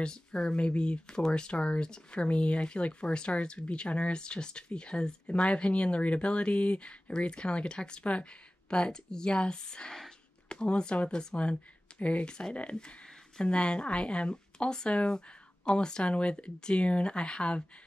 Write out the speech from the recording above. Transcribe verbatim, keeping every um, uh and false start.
Or maybe four stars for me. I feel like four stars would be generous just because, in my opinion, the readability, it reads kind of like a textbook. But yes, almost done with this one. Very excited. And then I am also almost done with Dune. I have